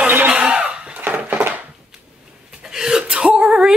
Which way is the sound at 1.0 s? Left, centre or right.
Right.